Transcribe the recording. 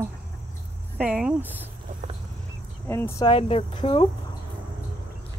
Things inside their coop.